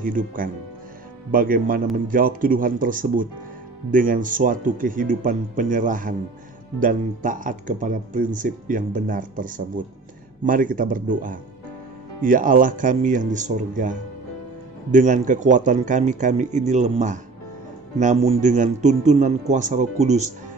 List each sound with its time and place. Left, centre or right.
0.0 s speech: right